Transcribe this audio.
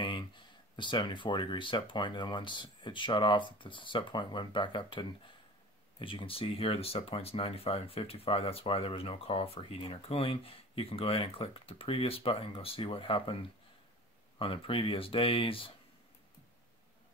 The 74 degree set point, and then once it shut off, the set point went back up to, as you can see here, the set point's 95 and 55. That's why there was no call for heating or cooling. You can go ahead and click the previous button and go see what happened on the previous days.